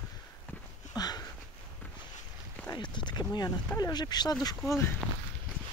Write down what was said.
Та я тут таки моя Наталя вже пішла до школи.